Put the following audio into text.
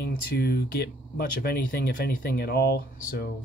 To get much of anything, if anything at all. So.